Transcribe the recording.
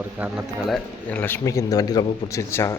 ஒரு காரணத்தினால என் லக்ஷ்மிக்கு இந்த வண்டி ரொம்ப பிடிச்சிருச்சான்.